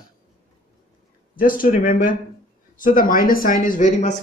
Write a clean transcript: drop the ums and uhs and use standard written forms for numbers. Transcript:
Just to remember, so the minus sign is very much